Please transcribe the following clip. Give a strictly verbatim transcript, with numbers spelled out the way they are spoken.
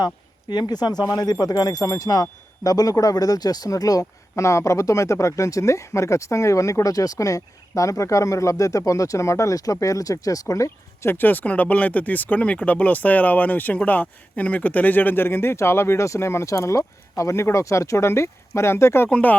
PM Kisan Samman Nidhi పథకానికి సంబంధించిన డబ్బులను కూడా విడుదల చేస్తున్నట్లు మన ప్రభుత్వం అయితే ప్రకటించింది. మరి ఖచ్చితంగా ఇవన్నీ కూడా చేసుకుని దాని ప్రకారం మీరు లబ్ధి అయితే పొందొచ్చు అనమాట. లిస్ట్లో పేర్లు చెక్ చేసుకోండి. చెక్ చేసుకున్న డబ్బులను అయితే తీసుకోండి. మీకు డబ్బులు వస్తాయా రావా అనే విషయం కూడా నేను మీకు తెలియజేయడం జరిగింది. చాలా వీడియోస్ ఉన్నాయి మన ఛానల్లో, అవన్నీ కూడా ఒకసారి చూడండి. మరి అంతేకాకుండా.